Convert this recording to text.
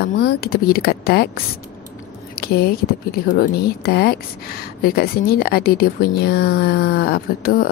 Pertama, kita pergi dekat text. Okey, kita pilih huruf ni, text. Dekat sini ada dia punya apa tu?